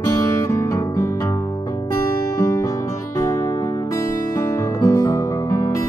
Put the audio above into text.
(no speech)